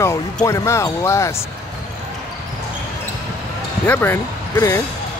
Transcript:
You point him out, we'll ask. Yeah, Brandon, get in.